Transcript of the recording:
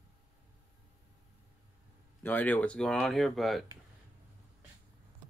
No idea what's going on here, but.